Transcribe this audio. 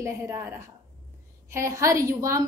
लहरा रहा है। हर युवा।